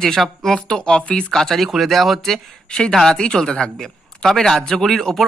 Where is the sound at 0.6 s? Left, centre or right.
Left.